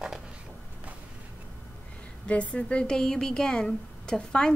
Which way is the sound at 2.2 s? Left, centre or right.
Left.